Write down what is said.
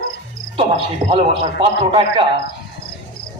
তোমার সেই ভালোবাসার পাত্রটা একটা।